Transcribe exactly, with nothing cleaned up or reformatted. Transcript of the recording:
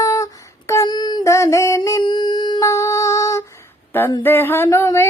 ಕಂದನೆ ನಿನ್ನ ತಂದೆ ಹನುಮೇ.